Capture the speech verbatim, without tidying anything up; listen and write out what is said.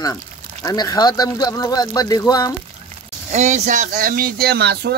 আমি খোৱা টাইমটো আপোনালোকক একবাৰ দেখুৱাম। এই চাওক, আমি এতিয়া মাছৰ।